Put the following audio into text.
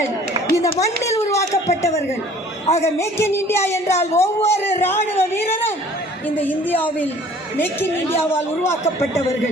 இந்த மண்ணில் உருவாக்கப்பட்டவர்கள். ஆக மேக் இன் இந்தியா என்றால் ஒவ்வொரு ராணுவ வீரரும் இந்த இந்தியாவில் மேக் இன் இந்தியாவால் உருவாக்கப்பட்டவர்கள்.